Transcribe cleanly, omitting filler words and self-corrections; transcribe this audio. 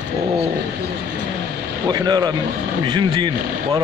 وحنا راه مجندين.